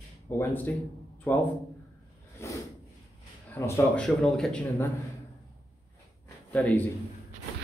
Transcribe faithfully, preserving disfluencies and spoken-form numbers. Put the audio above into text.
Or Wednesday, twelfth. And I'll start shoving all the kitchen in then. Dead easy.